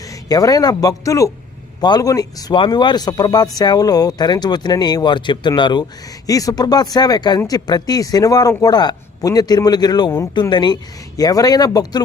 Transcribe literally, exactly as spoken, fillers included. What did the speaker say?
ఎవరైనా భక్తులు పాల్గొని స్వామివారి సుప్రభాత సేవలో తరించవచ్చునని వారు చెప్తున్నారు. ఈ సుప్రభాత సేవ ఇక్కడి నుంచి ప్రతి శనివారం కూడా పుణ్య తిరుమలగిరిలో ఉంటుందని ఎవరైనా భక్తులు.